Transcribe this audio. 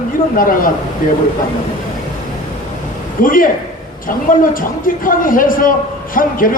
이런 나라가 되어버렸단 말이에요. 그게 정말로 정직하게 해서 한 결과.